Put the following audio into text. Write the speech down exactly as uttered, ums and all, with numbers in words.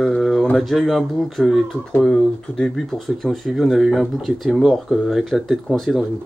Euh, on a déjà eu un bouc, les tout, pro- tout début, pour ceux qui ont suivi, on avait eu un bouc qui était mort avec la tête coincée dans une